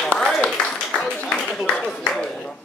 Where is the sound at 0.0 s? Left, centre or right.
Centre.